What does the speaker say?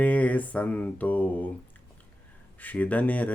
સંતો સિદ્ધને.